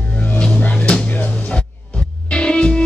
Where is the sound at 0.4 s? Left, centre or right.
Left.